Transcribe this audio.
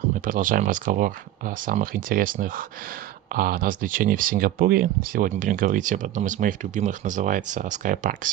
Мы продолжаем разговор о самых интересных развлечениях в Сингапуре. Сегодня будем говорить об одном из моих любимых, называется SkyParks.